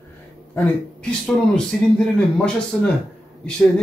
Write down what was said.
Yani pistonunu, silindirini, maşasını, işte ne